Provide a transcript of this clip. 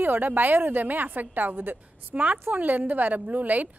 பயோரிதமே affect ஆகுது. Smart ஃபோன்லேருந்து வர blue light